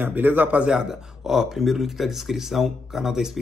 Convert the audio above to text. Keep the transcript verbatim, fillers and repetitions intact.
Beleza, rapaziada? Ó, primeiro link da descrição, canal da